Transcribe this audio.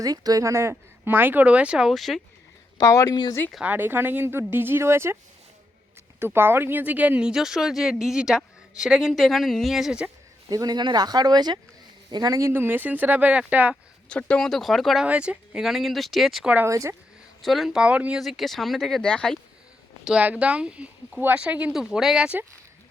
তো এখানে মাইকও রয়েছে অবশ্যই, পাওয়ার মিউজিক। আর এখানে কিন্তু ডিজি রয়েছে। তো পাওয়ার মিউজিকের নিজস্ব যে ডিজিটা সেটা কিন্তু এখানে নিয়ে এসেছে। দেখুন এখানে রাখা রয়েছে। এখানে কিন্তু মেশিন সেটআপের একটা ছোট্ট মতো ঘর করা হয়েছে, এখানে কিন্তু স্টেজ করা হয়েছে। চলুন পাওয়ার মিউজিককে সামনে থেকে দেখাই। তো একদম কুয়াশায় কিন্তু ভরে গেছে।